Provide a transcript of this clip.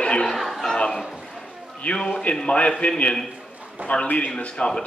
You, in my opinion, are leading this competition.